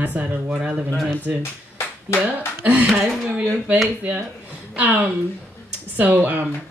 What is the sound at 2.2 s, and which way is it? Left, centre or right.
Speech, right.